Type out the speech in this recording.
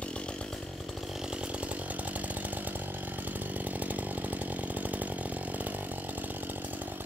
(no speech)